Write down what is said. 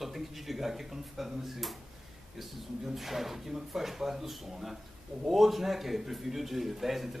Só tem que desligar aqui para não ficar dando esse zumbido chato aqui, mas que faz parte do som, né? O Rhodes, né, que preferiu de 10 em